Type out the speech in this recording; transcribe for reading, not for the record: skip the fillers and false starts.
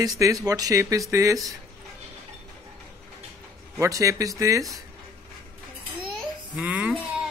Is this? What shape is this? What shape is this? This?